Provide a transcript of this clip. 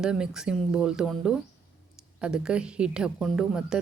Mixing bowl ತೊಗೊಂಡು ಅದಕ್ಕೆ ಹಿಟ್ಟು ಹಾಕ್ಕೊಂಡು ಮತ್ತು.